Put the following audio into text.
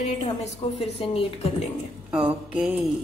Minute हम इसको फिर से नीड कर लेंगे। ओके।